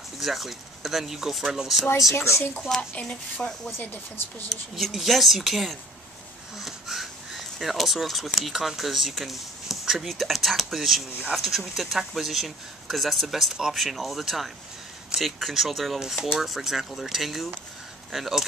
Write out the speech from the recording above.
Exactly. And then you go for a level 7 Why you can't synchro. Synchro in it with a defense position? Yes, you can. And it also works with Econ because you can tribute the attack position. You have to tribute the attack position because that's the best option all the time. Take control their level 4, for example, their Tengu, and okay.